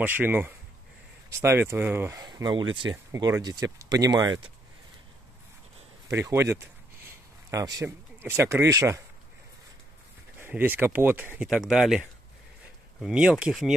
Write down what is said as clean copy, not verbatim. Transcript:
Машину ставят на улице в городе, те понимают. Приходят, а вся крыша, весь капот и так далее. В мелких-мелких.